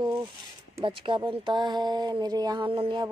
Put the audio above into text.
बचका बनता है। मेरे यहाँ ननिया।